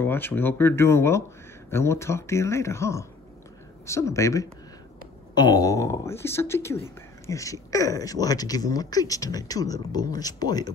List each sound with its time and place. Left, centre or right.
0.0 s speech: centre